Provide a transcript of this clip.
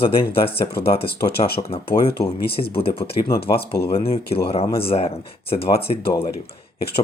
За день вдасться продати 100 чашок напою, то в місяць буде потрібно 2,5 кг зерен, це 20 доларів. Якщо